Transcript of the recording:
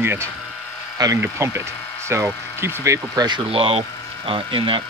it, having to pump it. So keeps the vapor pressure low in that.